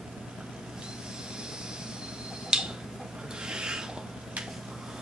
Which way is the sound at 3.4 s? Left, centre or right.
Centre.